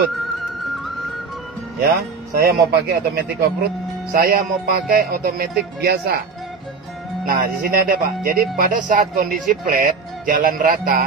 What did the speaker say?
Ya, saya mau pakai automatic off-road, saya mau pakai otomatis biasa. Nah, di sini ada Pak. Jadi pada saat kondisi flat, jalan rata.